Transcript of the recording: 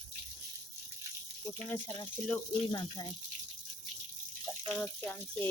প্রথমে ছাড়া ছিল ওই মাথায়, তারপর হচ্ছে আনছি।